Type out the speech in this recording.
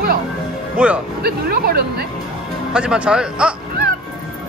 뭐야? 뭐야? 근데 눌려버렸네. 하지만 잘, 아!